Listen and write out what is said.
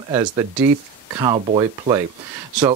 As the deep cowboy play. So